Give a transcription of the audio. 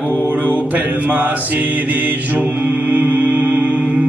Guru Padma Siddhi Hum.